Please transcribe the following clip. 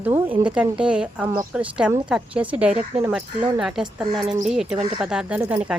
ఎందుకంటే ఆ మొక్క స్టెమ్ని కట్ చేసి డైరెక్ట్ నేను మట్టిలో నాటేస్తున్నానండి. ఎటువంటి పదార్థాలు దానికి.